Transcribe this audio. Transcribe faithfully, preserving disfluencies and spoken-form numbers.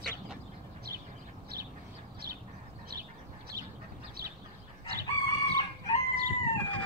(no speech)